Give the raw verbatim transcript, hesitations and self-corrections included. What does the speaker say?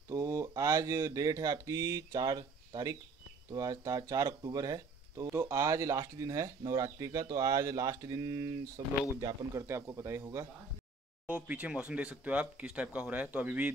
तो आज डेट है आपकी चार तारीख, तो आज चार अक्टूबर है। तो, तो आज लास्ट दिन है नवरात्रि का। तो आज लास्ट दिन सब लोग उद्यापन करते हैं, आपको पता ही होगा। तो पीछे मौसम देख सकते हो आप किस टाइप का हो रहा है। तो अभी भी।